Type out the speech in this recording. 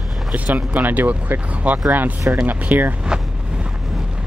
Just gonna do a quick walk around starting up here.